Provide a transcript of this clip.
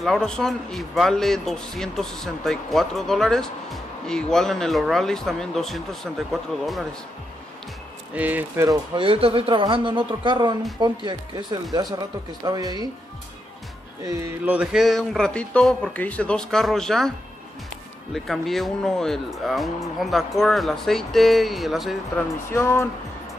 AutoZone y vale $264. Igual en el O'Reilly's también $264. Pero ahorita estoy trabajando en otro carro, en un Pontiac, que es el de hace rato que estaba ahí. Lo dejé un ratito porque hice dos carros ya. Le cambié uno a un Honda Accord, el aceite y el aceite de transmisión.